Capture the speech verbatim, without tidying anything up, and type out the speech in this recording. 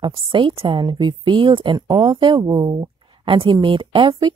Of Satan revealed in all their woe, and he made every.